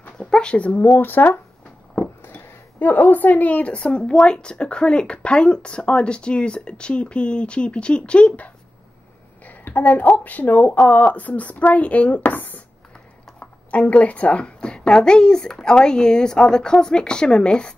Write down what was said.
The brushes and water. You'll also need some white acrylic paint. I just use cheapy, cheapy, cheap, cheap. And then optional are some spray inks and glitter. Now these I use are the Cosmic Shimmer Mist.